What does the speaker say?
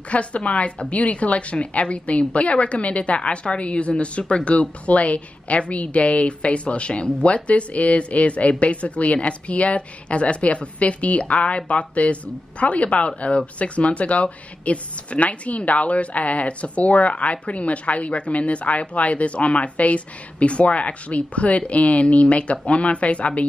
Customize a beauty collection, everything. But I recommended that I started using the Supergoop Play Everyday Face Lotion. What this is, is a basically an SPF. It has an SPF of 50. I bought this probably about 6 months ago. It's $19 at Sephora. I pretty much highly recommend this. I apply this on my face before I actually put any makeup on my face. I've been